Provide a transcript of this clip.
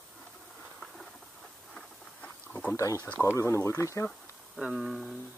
Wo kommt eigentlich das Kabel von dem Rücklicht her?